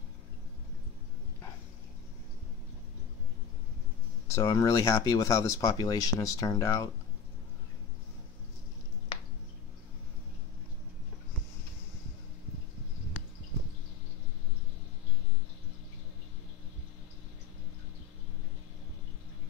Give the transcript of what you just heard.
So I'm really happy with how this population has turned out.